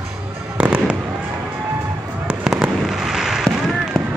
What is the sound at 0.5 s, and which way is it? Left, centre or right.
Fireworks, centre.